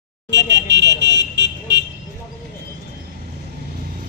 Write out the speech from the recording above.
লাগে আগে দিবার।